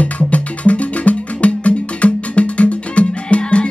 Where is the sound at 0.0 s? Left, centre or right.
Left.